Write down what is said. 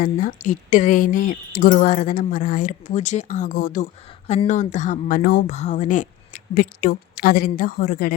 ಇಟ್ಟರೇನೆ ಗುರುವಾರದ ನಮ್ಮ ರಾಯರ ಪೂಜೆ ಆಗೋದು ಅನ್ನುವಂತಹ ಮನೋಭಾವನೆ ಬಿಟ್ಟು ಅದರಿಂದ ಹೊರಗಡೆ.